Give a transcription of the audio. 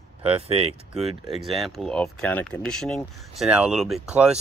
Perfect. Good example of counterconditioning. So now a little bit closer.